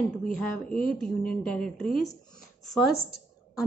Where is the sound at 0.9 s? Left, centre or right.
Centre.